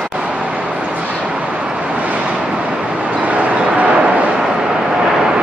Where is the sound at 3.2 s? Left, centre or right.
Right.